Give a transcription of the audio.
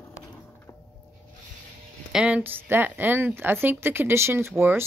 And I think the condition is worse.